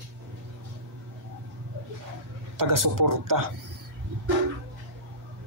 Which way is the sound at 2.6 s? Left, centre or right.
Right.